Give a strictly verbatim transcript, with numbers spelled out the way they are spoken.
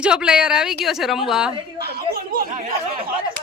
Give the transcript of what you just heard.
બીજો પ્લેયર આવી ગયો છે રમવા.